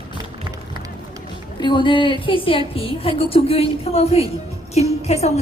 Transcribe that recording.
그리고 오늘 KCRP 한국종교인 평화회의 김태성